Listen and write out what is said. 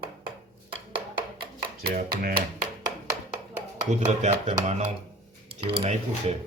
જે આપણે કુદરતે આપણે માનવ જીવન આપ્યું છે.